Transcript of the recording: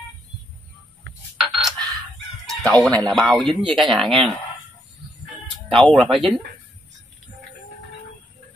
Câu cái này là bao dính với cả nhà nha. Câu là phải dính.